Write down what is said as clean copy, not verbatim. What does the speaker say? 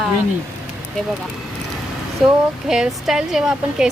वेणी. हे बघा, सो हेअरस्टाईल जेव्हा आपण केस.